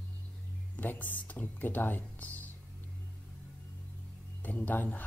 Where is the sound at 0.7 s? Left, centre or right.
Left.